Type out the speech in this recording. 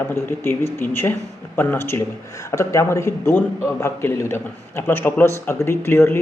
त्यामध्ये होती 23,350ची लेवल. आता त्यामध्येही दोन भाग केलेले होते आपण. आपला स्टॉपलॉस अगदी क्लिअरली.